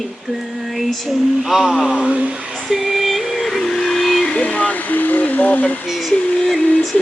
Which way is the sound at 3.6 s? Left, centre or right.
Centre.